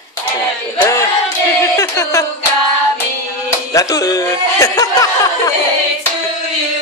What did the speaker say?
Happy birthday to Kak Mi. Dah tu. Happy birthday to you.